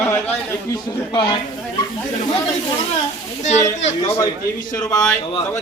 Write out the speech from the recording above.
2100 रुपये, 2100 रुपये, 2300 रुपये.